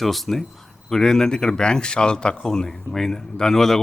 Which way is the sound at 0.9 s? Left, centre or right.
Centre.